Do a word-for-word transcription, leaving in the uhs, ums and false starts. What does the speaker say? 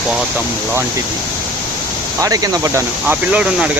పాతం లాంటిది. ఆడే కింద పడ్డాను. ఆ పిల్లోడు ఉన్నాడు.